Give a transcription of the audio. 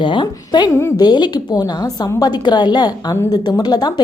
பெண் வேலைக்கு போனா சம்பாதிக்கிறா இல்ல, அந்த திமிர்ல தான்.